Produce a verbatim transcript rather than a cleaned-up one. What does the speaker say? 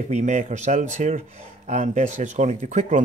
We make ourselves here, and basically it's going to give you a quick run.